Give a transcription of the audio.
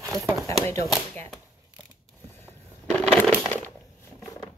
Before, that way I don't forget.